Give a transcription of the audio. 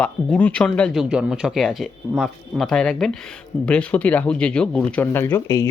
গুরুচণ্ডাল যোগ জন্মছকে আছে, মাথায় রাখবেন, বৃহস্পতি রাহুর যে যোগ গুরুচণ্ডাল যোগ, এই।